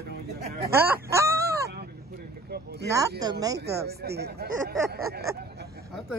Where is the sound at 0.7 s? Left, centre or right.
Centre.